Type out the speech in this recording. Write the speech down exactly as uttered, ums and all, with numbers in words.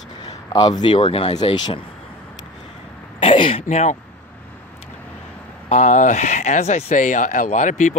of the organization. Now, uh, as I say, a, a lot of people